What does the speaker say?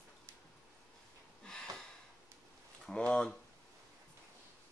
Come on.